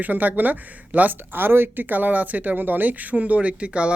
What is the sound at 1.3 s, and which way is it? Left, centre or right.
Speech, right.